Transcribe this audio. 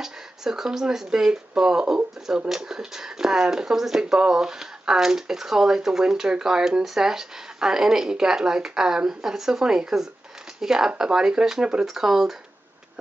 So it comes in this big ball. Oh, it's opening. It comes in this big ball, and it's called like the Winter Garden set, and in it you get like, and it's so funny because you get a body conditioner, but it's called